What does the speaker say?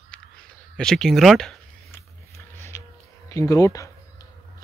یہِ چھِ کِنٛگ روٹ۔ کِنٛگ روٹ۔